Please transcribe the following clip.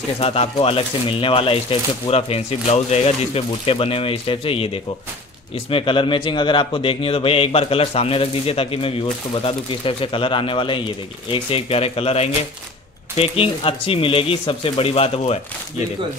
के साथ आपको अलग से मिलने वाला इस टाइप से पूरा फैंसी ब्लाउज रहेगा जिसपे बूटे बने हुए इस टाइप से। ये देखो इसमें कलर मैचिंग अगर आपको देखनी हो तो भैया एक बार कलर सामने रख दीजिए ताकि मैं व्यूअर्स को बता दूं किस टाइप से कलर आने वाले हैं। ये देखिए एक से एक प्यारे कलर आएंगे, पैकिंग अच्छी मिलेगी, सबसे बड़ी बात वो है। ये देखो।